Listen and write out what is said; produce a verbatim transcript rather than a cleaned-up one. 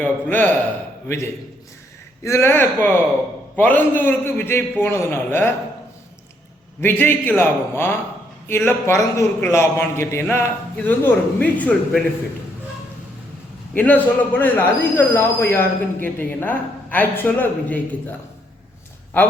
விஜய். இதில் இப்போ பரந்தூருக்கு விஜய் போனதுனால விஜய்க்கு லாபமா இல்லை பரந்தூருக்கு லாபமான்னு கேட்டிங்கன்னா, இது வந்து ஒரு மியூச்சுவல் பெனிஃபிட். என்ன சொல்ல போனால், இதில் அதிக லாபம் யாருக்குன்னு கேட்டிங்கன்னா, ஆக்சுவலாக விஜய்க்கு தான்.